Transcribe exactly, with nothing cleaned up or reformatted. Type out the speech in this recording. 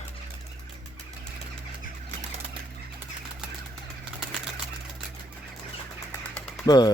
Böyle.